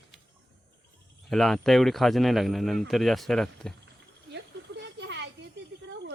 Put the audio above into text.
ह्याला आता एवढी खाज नाही लागणार, नंतर जास्त लागते.